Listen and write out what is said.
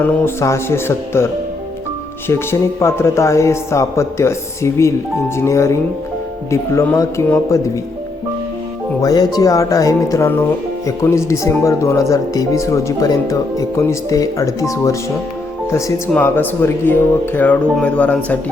670. शैक्षणिक पात्रता आहे स्थापत्य, civil engineering diploma किंवा पदवी. वयाची अट आहे मित्रांनो, 19 डिसेंबर 2023 रोजीपर्यंत 19 ते 38 वर्ष. तसेच मागासवर्गीय व खेळाडू उमेदवारांसाठी.